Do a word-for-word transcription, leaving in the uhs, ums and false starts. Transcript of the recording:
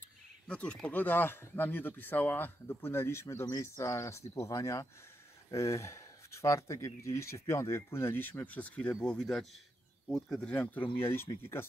No cóż, pogoda nam nie dopisała. Dopłynęliśmy do miejsca slipowania. W czwartek, jak widzieliście, w piątek, jak płynęliśmy, przez chwilę było widać łódkę drewnianą, którą mijaliśmy kilka.